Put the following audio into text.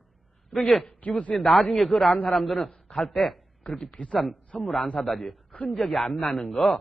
그러니까 기브슨이 나중에 그걸 안 사람들은 갈 때 그렇게 비싼 선물 안 사다 줘요. 흔적이 안 나는 거.